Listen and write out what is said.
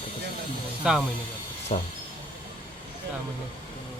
6 महिने झाले. 6. 6 महिने.